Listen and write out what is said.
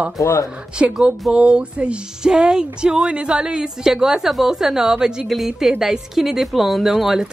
Quando? Chegou bolsa, gente, Unis, olha isso. Chegou essa bolsa nova de glitter da Skinny Dip London. Olha,